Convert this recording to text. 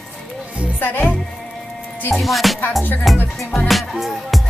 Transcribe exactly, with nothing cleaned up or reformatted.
Is that it? Did you want the powdered sugar and whipped cream on that? Yeah.